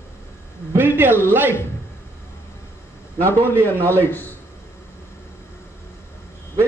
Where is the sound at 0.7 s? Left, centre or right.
Right.